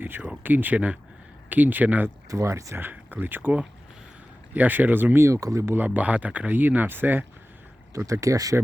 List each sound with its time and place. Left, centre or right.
0.2 s speech: right
2.3 s speech: right
2.7 s speech: right
5.2 s speech: right
5.6 s speech: right
7.9 s speech: right